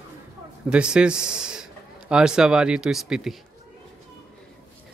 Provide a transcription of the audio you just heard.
This is our Savari to Spiti.